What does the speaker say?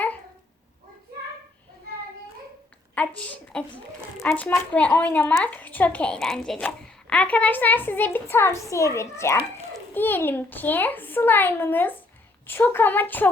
Açmak ve oynamak çok eğlenceli. Arkadaşlar, size bir tavsiye vereceğim. Diyelim ki slime'ınız çok ama çok